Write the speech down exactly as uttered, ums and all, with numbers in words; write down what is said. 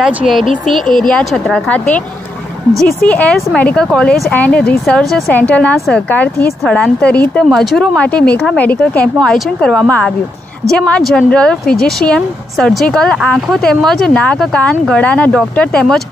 GIDC area Chhatral ખાતે G C S medical college and research સેન્ટરના સહકારથી સ્થળાંતરિત મજૂરો માટે મેગા મેડિકલ કેમ્પનું આયોજન કરવામાં આવ્યું, જેમાં general physician, surgical, આંખો તેમજ નાક, કાન, ગળાના ડોક્ટર તેમજ